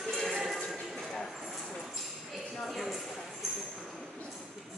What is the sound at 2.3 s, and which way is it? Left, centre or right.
Tambourine, centre.